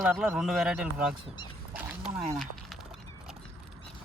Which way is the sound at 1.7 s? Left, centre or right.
Centre.